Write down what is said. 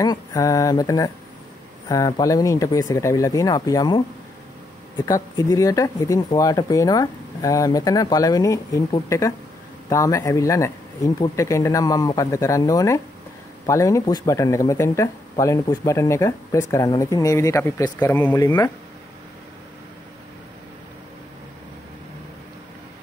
මෙතන පළවෙනි ඉන්ටර්ෆේස් එකට ඇවිල්ලා තියෙනවා. අපි යමු එකක් ඉදිරියට. ඉතින් ඔයාලට පේනවා මෙතන පළවෙනි ඉන්පුට් එක තාම ඇවිල්ලා නැහැ. ඉන්පුට් එක එන්න නම් මම මොකද්ද කරන්න ඕනේ? පළවෙනි පුෂ් බටන් එක මෙතෙන්ට පළවෙනි පුෂ් බටන් එක ප්‍රෙස් කරන්න ඕනේ. ඉතින් මේ විදිහට අපි ප්‍රෙස් කරමු මුලින්ම.